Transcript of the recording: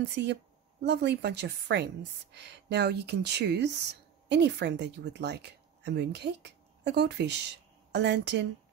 See a lovely bunch of frames. Now you can choose any frame that you would like. A mooncake, a goldfish, a lantern,